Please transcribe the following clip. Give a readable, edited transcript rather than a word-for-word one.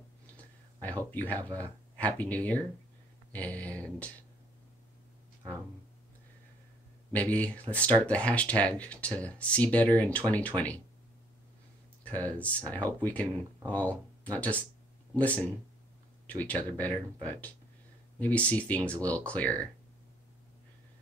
I hope you have a happy new year, and maybe let's start the hashtag to see better in 2020, because I hope we can all not just listen to each other better, but maybe see things a little clearer.